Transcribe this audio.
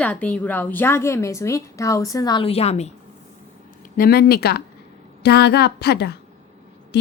လာသင်ယူတာကိုရခဲ့မယ်ဆိုရင်ဒါကိုစဉ်းစားလို့ရမယ်။နံပါတ်2ကဒါကဖတ်တာ။